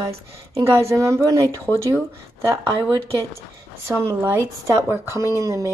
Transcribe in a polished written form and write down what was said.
And guys, remember when I told you that I would get some lights that were coming in the mail?